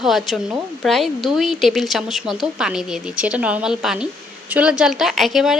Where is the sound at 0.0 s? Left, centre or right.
Centre.